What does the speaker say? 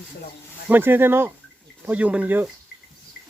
มันใช่เนาะ เพราะยุงมันเยอะ